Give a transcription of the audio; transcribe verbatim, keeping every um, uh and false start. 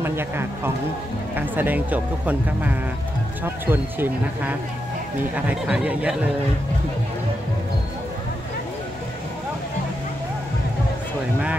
บรรยากาศของการแสดงจบทุกคนก็มาชอบชวนชิมนะคะ มีอะไรขายเยอะแยะเลย สวยมาก